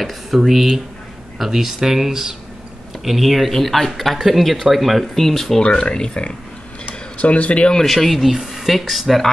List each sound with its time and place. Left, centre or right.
0.0 s speech: centre
5.6 s speech: centre
7.8 s speech: centre